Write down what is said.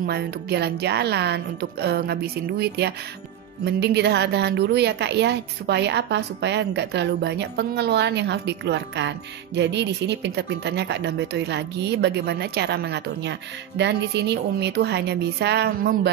Untuk jalan-jalan, untuk ngabisin duit ya. Mending ditahan-tahan dulu ya Kak ya, supaya apa? Supaya nggak terlalu banyak pengeluaran yang harus dikeluarkan. Jadi di sini pintar-pintarnya Kak Dambetoy lagi bagaimana cara mengaturnya. Dan di sini Umi itu hanya bisa membantu.